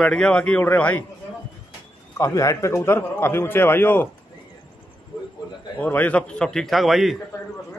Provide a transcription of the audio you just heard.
बैठ गया, बाकी उड़ रहे भाई। काफ़ी हाइट पे कबूतर, काफ़ी ऊंचे है भाई वो। और भाई सब ठीक ठाक भाई।